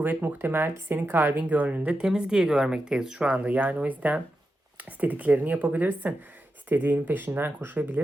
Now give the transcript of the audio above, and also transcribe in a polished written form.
Kuvvet muhtemel ki senin kalbin gönlünde temiz diye görmekteyiz şu anda. Yani o yüzden istediklerini yapabilirsin. İstediğinin peşinden koşabilirsin.